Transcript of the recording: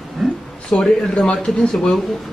Sobre el remarketing se puede.